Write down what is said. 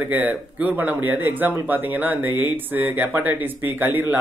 Cure பண்ண முடியாது. Example பாத்தீங்கன்னா இந்த AIDS, hepatitis B, கல்லீரல்.